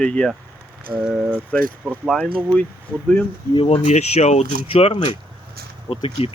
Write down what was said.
Є цей спортлайновий один, і вон є ще один чорний. Отакий.